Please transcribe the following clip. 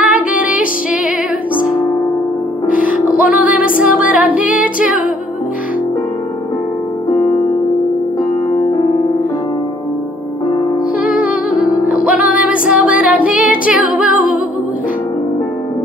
I got issues. One of them is how, but I need you. One of them is how, but I need you.